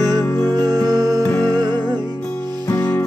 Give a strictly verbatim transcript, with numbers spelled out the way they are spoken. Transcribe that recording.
ย